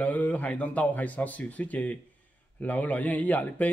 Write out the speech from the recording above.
Lawv hais ntau ntau hais xov xwm xwb ces lawv los yeej ib yam li peb.